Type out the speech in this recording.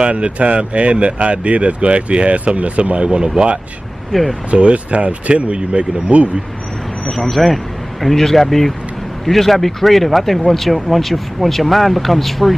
Finding the time and the idea that's gonna actually have something that somebody want to watch. Yeah. So it's times 10 when you're making a movie. That's what I'm saying. And you just gotta be creative. I think once your mind becomes free.